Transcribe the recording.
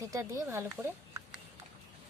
এটা দিয়ে ভালো করে।